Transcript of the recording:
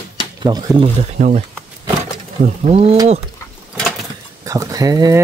ລອງຂຶ້ນເບິ່ງເດີພີ່ນ້ອງເອີຍ. ໂອ້ ຄັກແທ້